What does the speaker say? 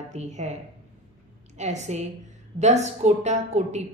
है। ऐसे 10 कोटा कोटि।